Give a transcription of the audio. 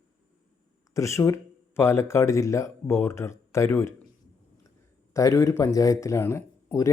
തൃശ്ശൂർ പാലക്കാട് ജില്ല ബോർഡർ തരൂർ പഞ്ചായത്തിലാണ്. 1